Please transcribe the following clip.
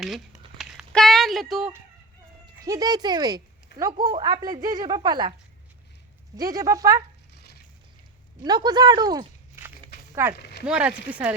आणि काय आणलं तू? हे द्यायचंय वे? नको आपल्या जे जे बाप्पाला, जे जे बाप्पा नको. झाडू काढ मोराचं पिसार.